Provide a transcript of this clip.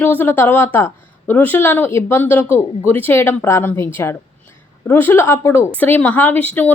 రోజుల తర్వాత ఋషులను ఇబ్బందులకు గురి చేయడం ప్రారంభించాడు. ఋషులు అప్పుడు శ్రీ మహావిష్ణువు.